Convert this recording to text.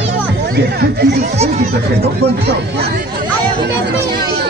Get 50 to 80% off on top.